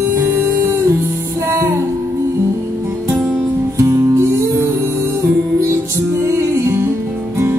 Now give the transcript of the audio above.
You found me. You reached me.